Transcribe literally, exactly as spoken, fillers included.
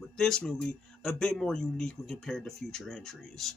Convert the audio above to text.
With this movie a bit more unique when compared to future entries.